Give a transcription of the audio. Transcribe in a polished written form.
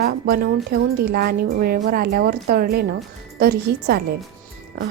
बनवून ठेवून दिला आणि वेळेवर आल्यावर तळले ना तरीही चालेल.